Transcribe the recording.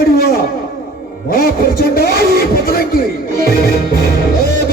ಮಹಾ ಪ್ರಚಂಡ ಈ ಬಜರಂಗಿ.